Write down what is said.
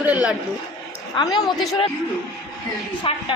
লাড্ডু। আমিও মতিচুরের 60 টাকা।